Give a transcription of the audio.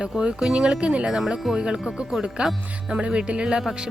കോഴിക്കുഞ്ഞുങ്ങൾക്ക് എന്നില്ല, നമ്മൾ കോഴികൾക്കൊക്കെ കൊടുക്കാം. നമ്മുടെ വീട്ടിലുള്ള പക്ഷി.